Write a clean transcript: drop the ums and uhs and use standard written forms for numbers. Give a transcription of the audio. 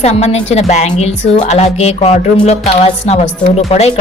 సంబంధించిన బ్యాంగిల్స్, అలాగే card room లో కావాల్సిన వస్తువులు కూడా ఇక్కడ.